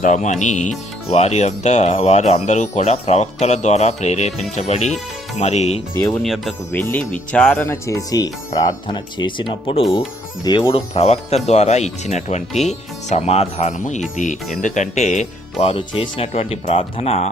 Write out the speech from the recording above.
అని వారి వద్ద వారు అందరూ కూడా ప్రవక్తల ద్వారా ప్రేరేపించబడి మరి దేవుని యొద్దకు వెళ్ళి విచారణ చేసి ప్రార్థన చేసినప్పుడు దేవుడు ప్రవక్త ద్వారా ఇచ్చినటువంటి సమాధానము ఇది. ఎందుకంటే వారు చేసినటువంటి ప్రార్థన.